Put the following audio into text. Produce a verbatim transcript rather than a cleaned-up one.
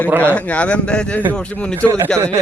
ഞാൻ എന്താ ജോഷി മുന്നിൽ ചോദിക്കാതെ.